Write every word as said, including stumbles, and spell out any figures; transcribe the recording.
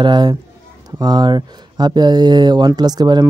रहा है। और आप ये वन प्लस के बारे में।